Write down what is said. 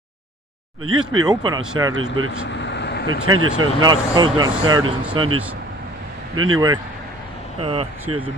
They used to be open on Saturdays, but they changed it so now it's closed on Saturdays and Sundays. But anyway, see, there's a